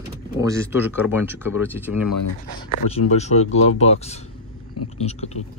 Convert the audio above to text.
О, здесь тоже карбончик, обратите внимание. Очень большой glovebox. Ну, книжка тут.